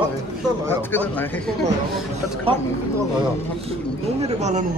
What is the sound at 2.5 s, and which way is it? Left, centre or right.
Speech, centre.